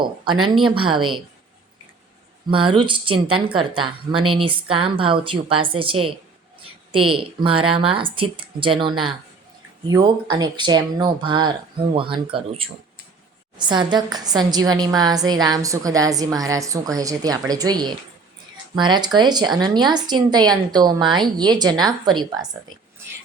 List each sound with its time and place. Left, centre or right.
0.6 s speech: right
2.5 s speech: right
9.9 s a woman's voice: centre